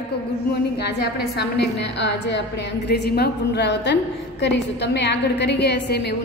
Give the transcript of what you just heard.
Good morning. આજે આપણે અંગ્રેજીમાં પુનરાવર્તન કરીશું. તમે આગળ કરી ગયા સેમ એવું.